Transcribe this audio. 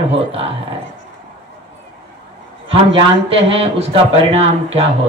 होता है। हम जानते हैं उसका परिणाम क्या होता।